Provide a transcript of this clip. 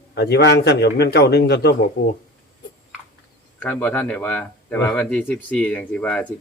อาจสิวางซั่นก็แม่น91ซั่นตัวบ่ปู่ คันบ่ทันได้ว่า แต่ว่าวันที่14จังสิว่า